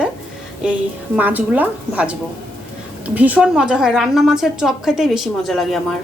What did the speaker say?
এই মাছগুলা ভাজবো, ভীষণ মজা হয়। রান্না মাছের চপ খেতেই বেশি মজা লাগে আমার।